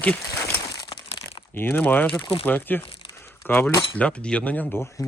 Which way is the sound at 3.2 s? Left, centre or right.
Left.